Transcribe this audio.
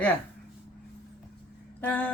Ya.